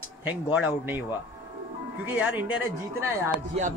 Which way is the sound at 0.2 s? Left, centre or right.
Centre.